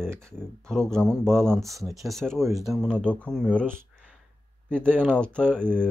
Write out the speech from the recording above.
Programın bağlantısını keser. O yüzden buna dokunmuyoruz. Bir de en altta